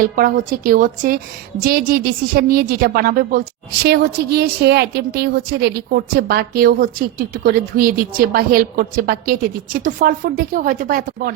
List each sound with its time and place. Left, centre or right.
0.0 s a woman's voice: right